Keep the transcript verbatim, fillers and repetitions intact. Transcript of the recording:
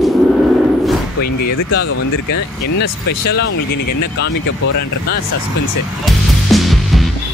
இப்போ இங்கே எதுக்காக வந்திருக்கேன், என்ன ஸ்பெஷலாக உங்களுக்கு இன்றைக்கி என்ன காமிக்க போகிறேன்றது தான் சஸ்பென்ஸு.